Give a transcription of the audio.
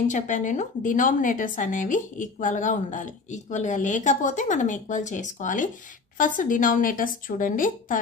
ఏం చెప్పాను నేను? డినామినేటర్స్ అనేవి ఈక్వల్గా ఉండాలి. ఈక్వల్గా లేకపోతే మనం ఈక్వల్ చేసుకోవాలి. ఫస్ట్ డినామినేటర్స్ చూడండి.